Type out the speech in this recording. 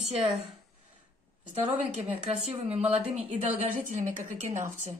Все здоровенькими, красивыми, молодыми и долгожителями, как окинавцы.